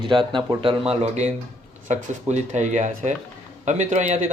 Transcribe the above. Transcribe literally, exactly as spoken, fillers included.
ગુજરાતના પોર્ટલમાં login successfully થઈ ગયા છે. હવે મિત્રો, અહીંયાથી.